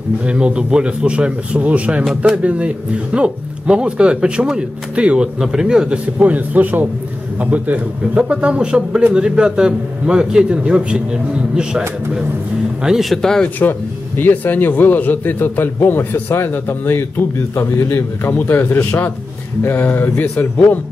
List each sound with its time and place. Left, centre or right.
0.2 s speech: centre
6.1 s speech: right
12.8 s speech: centre
13.2 s speech: centre
13.6 s a man's voice: left
18.5 s speech: left